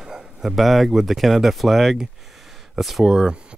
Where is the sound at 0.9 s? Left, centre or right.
Centre.